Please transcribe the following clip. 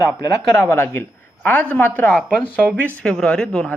आपल्याला करावा लागेल. आज मात्र आपण 26 फेब्रुवारी दोन